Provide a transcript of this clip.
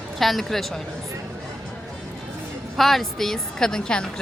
Candy Crush oynuyoruz. Paris'teyiz. Kadın Candy Crush.